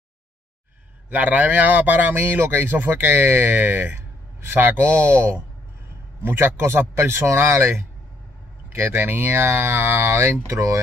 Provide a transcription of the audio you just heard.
La rabia para mí lo que hizo fue que sacó muchas cosas personales que tenía dentro.